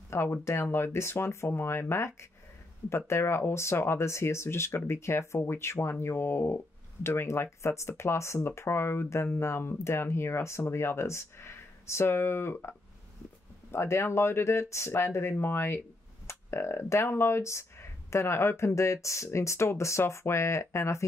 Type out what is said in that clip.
I would download this one for my Mac, but there are also others here, so you just got to be careful which one you're doing. Like if that's the Plus and the Pro, then down here are some of the others. So I downloaded it, landed in my downloads, then I opened it, installed the software, and I think